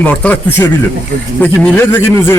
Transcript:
Artarak düşebilir. Peki milletvekilinin üzerine